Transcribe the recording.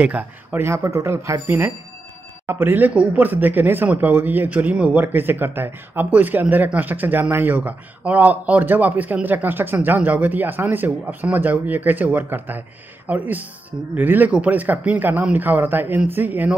का। और यहाँ पर टोटल 5 पिन है। आप रिले को ऊपर से देख के नहीं समझ पाओगे कि ये एक्चुअली में वर्क कैसे करता है, आपको इसके अंदर का कंस्ट्रक्शन जानना ही होगा। और जब आप इसके अंदर का कंस्ट्रक्शन जान जाओगे तो ये आसानी से आप समझ जाओगे कि ये कैसे वर्क करता है। और इस रिले के ऊपर इसका पिन का नाम लिखा हुआ रहता है NC, NO।